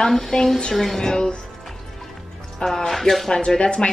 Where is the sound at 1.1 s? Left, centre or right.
Left.